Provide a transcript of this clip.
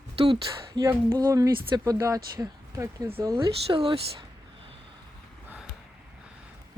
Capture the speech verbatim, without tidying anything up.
Тут як було місце подачі, так і залишилось.